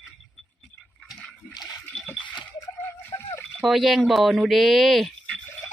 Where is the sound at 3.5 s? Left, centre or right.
Centre.